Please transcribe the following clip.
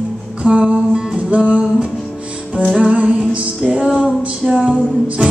Called love, but I still chose.